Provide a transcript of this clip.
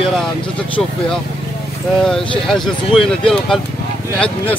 راه انت تتشوف فيها شي حاجة زوينة ديال القلب من عند الناس.